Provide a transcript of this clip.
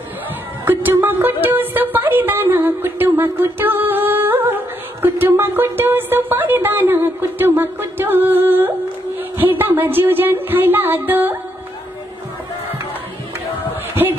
कुटुमा कुटु सुपारी दाना कुटुमा कुटु, कुटुमा कुटु सुपारी दाना कुटुमा कुटु, हेर्दामा जिउ ज्यान खाइ लाग्दो।